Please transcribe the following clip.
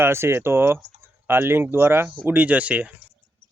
હશે તો આ લિંક દ્વારા ઉડી જશે.